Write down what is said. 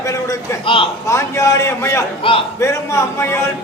கொடுக்க பாஞ்சாலி அம்மையார் பெருமா அம்மையால்.